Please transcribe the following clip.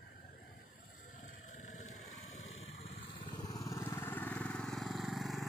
(no speech)